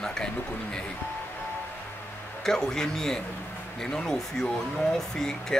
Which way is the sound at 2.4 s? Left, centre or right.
Centre.